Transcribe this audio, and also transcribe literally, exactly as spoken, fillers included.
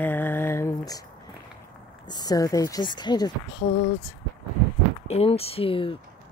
And so they just kind of pulled into